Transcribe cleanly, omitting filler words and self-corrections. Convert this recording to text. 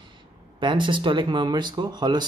पैनसिस्टोलिक murmurs को